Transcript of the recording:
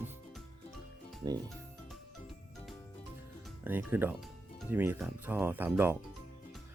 นี่ อันนี้คือดอกที่มี3ช่อ3ดอก